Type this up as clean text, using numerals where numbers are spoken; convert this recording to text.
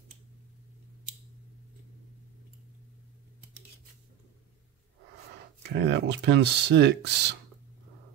Okay, that was pin 6.